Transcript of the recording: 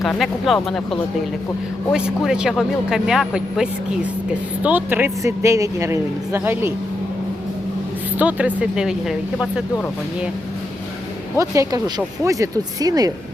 Не купляла в мене в холодильнику. Ось куряча гомілка м'якоть без кістки. 139 гривень взагалі. 139 гривень. Хіба це дорого? Ні. От я й кажу, що в Фоззі тут ціни.